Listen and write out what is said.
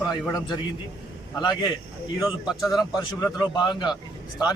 ఇవ్వడం జరిగింది. అలాగే ఈరోజు పచ్చదనం పరిశుభ్రతలో భాగంగా స్థానిక